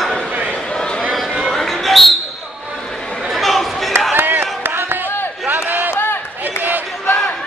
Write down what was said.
Bring it down. Come on, get out. Drive it. Drive it. Take it.